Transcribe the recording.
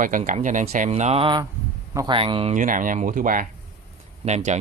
Quay cận cảnh cho anh em xem nó khoan như thế nào nha. Mũi thứ ba anh em chờ.